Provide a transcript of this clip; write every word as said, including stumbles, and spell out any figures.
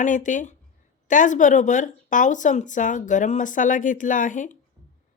येते. त्याचबरोबर पाव चमचा गरम मसाला घेतला आहे.